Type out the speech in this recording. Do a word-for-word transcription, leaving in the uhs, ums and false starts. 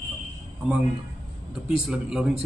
Among the peace loving.